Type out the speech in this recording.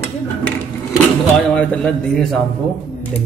तो आज हमारा चल रहा है देर शाम को।